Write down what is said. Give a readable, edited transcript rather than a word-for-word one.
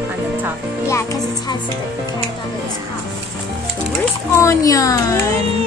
On the top. Yeah, because it has the carrot on the top. So where's onion?